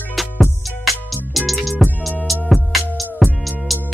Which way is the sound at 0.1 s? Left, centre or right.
Centre.